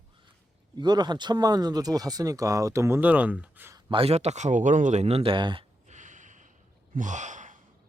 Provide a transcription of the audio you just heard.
이거를 한 1,000만 원 정도 주고 샀으니까 어떤 분들은 많이 줬다 하고 그런 것도 있는데 뭐.